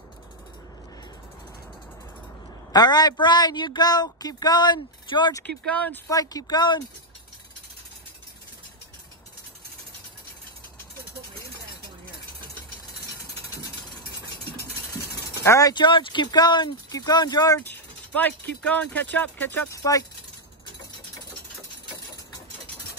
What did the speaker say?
All right, Brian, you go. Keep going. George, keep going. Spike, keep going. All right, George, keep going. Keep going, George. Spike, keep going. Catch up. Catch up, Spike.